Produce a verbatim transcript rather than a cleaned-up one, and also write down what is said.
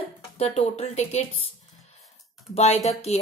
The total tickets by the K.